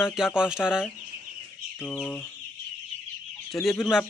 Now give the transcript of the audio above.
क्या कॉस्ट आ रहा है। तो चलिए फिर मैं।